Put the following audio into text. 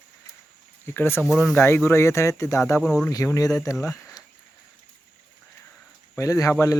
इकडे समोरून गाई गुरं येत आहेत, ते दादा पण वरून घेऊन येत आहेत त्यांना. पहिलेच घाबरलेले.